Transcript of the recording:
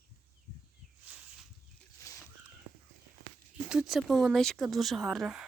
І тут ця полуничка дуже гарна.